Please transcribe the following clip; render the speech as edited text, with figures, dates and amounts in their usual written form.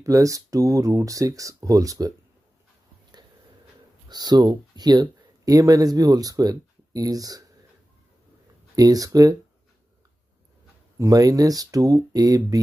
Plus 2 root 6 whole square. So here a minus b whole square is a square minus 2ab.